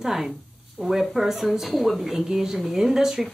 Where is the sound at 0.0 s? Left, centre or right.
Centre.